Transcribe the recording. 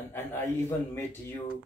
And I even met you.